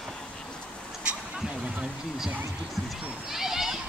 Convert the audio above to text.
Tävlat av Linköpings boxningsklubb.